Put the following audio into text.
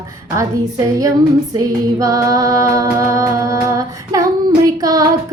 அதிசயம் செய்வார். நம்மை காக்கும்.